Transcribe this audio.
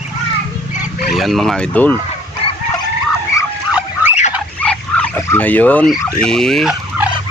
Ayan mga idol. At ngayon,